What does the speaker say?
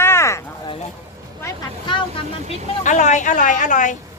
ไว้ผัดข้าวทำน้ำพริกไม่ต้อง อร่อย อร่อย อร่อย